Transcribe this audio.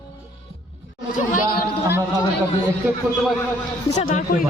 আমরা তাদের কাছে এক্সপেক্ট করতে পারি। দাঁড় করিয়ে।